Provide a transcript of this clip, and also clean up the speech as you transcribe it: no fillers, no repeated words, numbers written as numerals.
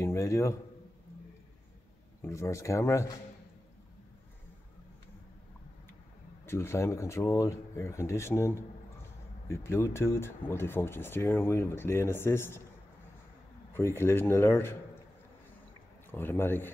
Radio, reverse camera, dual climate control, air conditioning, with Bluetooth, multifunction steering wheel with lane assist, pre-collision alert, automatic.